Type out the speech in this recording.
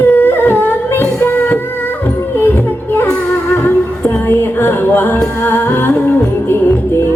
อไม่ได้ สักอย่าง ใจอ้างว้างจริง